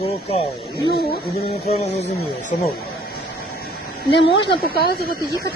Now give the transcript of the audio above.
Лукаво. Ну. Ви мене неправильно зрозуміли, шановні. Не можна показувати їхати.